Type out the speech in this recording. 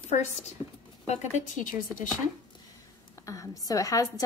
First book of the teacher's edition. So it